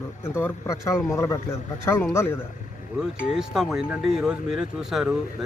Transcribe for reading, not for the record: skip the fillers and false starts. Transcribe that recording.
ఇంతవరకు ప్రక్షాళన మొదలు పెట్టలేదు. ప్రక్షాళన ఉందా లేదా? ఇప్పుడు చేయిస్తాము. ఏంటంటే ఈరోజు మీరే చూశారు.